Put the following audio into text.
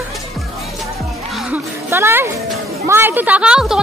তনয় মা একটু তাকাও।